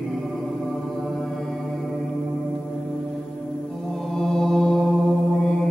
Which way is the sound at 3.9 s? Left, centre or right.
Centre.